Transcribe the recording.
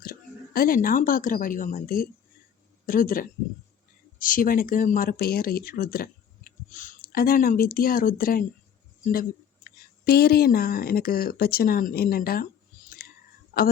அதில் நான் பார்க்குற வடிவம் வந்து ருத்ரன். சிவனுக்கு மறுபெயர் ருத்ரன். அதான் நான் வித்யா ருத்ரன் இந்த பேரே நான் எனக்கு வச்ச நான் என்னென்னா.